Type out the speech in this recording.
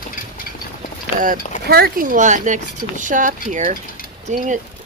parking lot next to the shop here. Dang it.